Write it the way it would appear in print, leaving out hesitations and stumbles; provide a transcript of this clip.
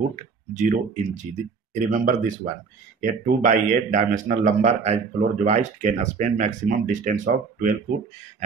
Foot 0 inch. Remember this one. A 2 by 8 dimensional lumber as floor joist can span maximum distance of 12 foot.